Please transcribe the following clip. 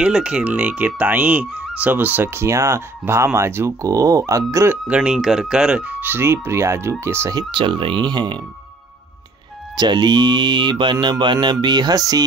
खेल खेलने के ताई सब सखियां भामाजू को अग्रगणी कर कर श्री प्रियाजू के सहित चल रही हैं। चली बन बन बिहसी।